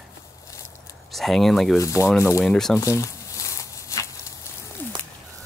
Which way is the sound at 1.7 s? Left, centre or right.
Left.